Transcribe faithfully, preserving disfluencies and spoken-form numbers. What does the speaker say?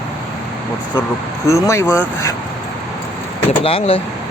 บทสรุปคือไม่ work ครับ เก็บล้างเลย